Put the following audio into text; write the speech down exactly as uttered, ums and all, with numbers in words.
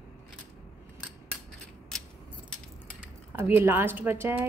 अब ये लास्ट बचा है।